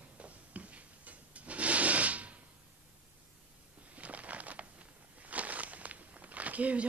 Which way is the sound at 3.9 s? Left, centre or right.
Right.